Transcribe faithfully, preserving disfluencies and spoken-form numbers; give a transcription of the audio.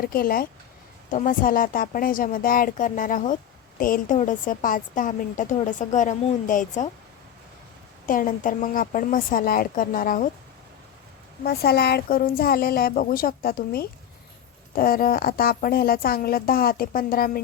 केला आहे. तो मसाला आता आपण ह्याच्यामध्ये ॲड करणार आहोत. तेल थोडंसं पाच दहा मिनटं थोडंसं गरम होऊन द्यायचं. त्यानंतर मग आपण मसाला ॲड करणार आहोत. मसाला ॲड करून झालेला आहे, बघू शकता तुम्ही. तर आता आपण ह्याला चांगलं दहा ते पंधरा मिनिट.